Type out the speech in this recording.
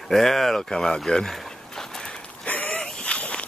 That'll come out good.